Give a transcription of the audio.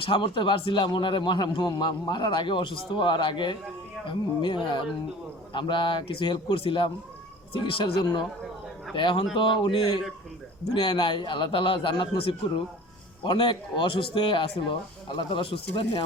সামর্থ্য পারছিলাম ওনারে মারার আগে, অসুস্থ হওয়ার আগে আমরা কিছু হেল্প করছিলাম চিকিৎসার জন্য। তো এখন তো উনি দুনিয়ায় নাই, আল্লাহ তাআলা জান্নাত নসিব করুক। অনেক অসুস্থ আছিল, আল্লাহ তাআলা সুস্থতা নিয়ে।